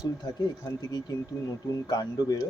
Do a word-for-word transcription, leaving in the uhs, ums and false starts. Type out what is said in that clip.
ফুল থাকে, এখান থেকেই কিন্তু নতুন কাণ্ড বেরোয়।